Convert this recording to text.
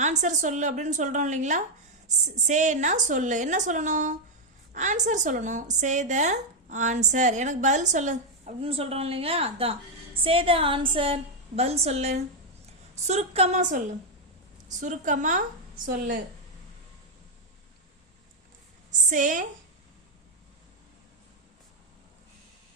Answer சொல்லு அப்படின்னு சொல்கிறோம் இல்லைங்களா? சேனா சொல்லு. என்ன சொல்லணும்? ஆன்சர் சொல்லணும். Say the answer. எனக்கு பதில் சொல்லு அப்படின்னு சொல்கிறோம் இல்லைங்களா? அதான் சே the answer, பதில் சொல்லு. சுருக்கமாக சொல்லு, சுருக்கமாக சொல்லு. சே.